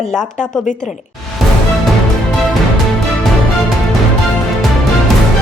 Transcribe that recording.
Laptop ವಿತರಣೆ.